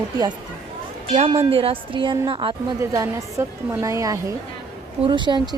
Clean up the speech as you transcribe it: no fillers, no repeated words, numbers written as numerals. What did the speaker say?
मोठी असते. या मंदिरात स्त्रियांना आतमध्ये जाण्यास सक्त मनाई आहे. पुरुषांची.